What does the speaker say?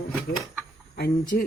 ഇത് 5.